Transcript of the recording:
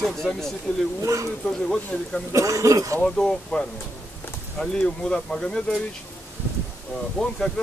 Всех заместителей уволили, тоже вот мне рекомендовали молодого парня. Алиев Мурат Магомедович. Он как раз